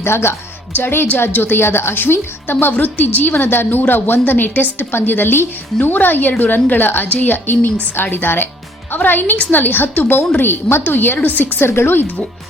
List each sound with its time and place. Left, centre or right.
0.0 s a woman's voice: left
10.4 s a woman's voice: left
11.6 s a woman's voice: left